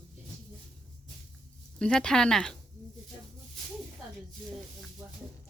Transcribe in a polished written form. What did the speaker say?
Nsa thanana.